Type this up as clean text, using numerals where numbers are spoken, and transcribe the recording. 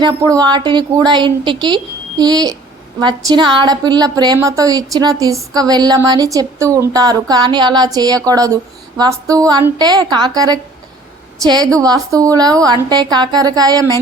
వాటిని కూడా ఇంటికి వచ్చిన ఆడపిల్ల ప్రేమతో ఇచ్చిన తీసుకువెళ్ళమని చెప్తూ ఉంటారు. కానీ అలా చేయకూడదు. వస్తువు అంటే చేదు వస్తువులు అంటే కాకరకాయ.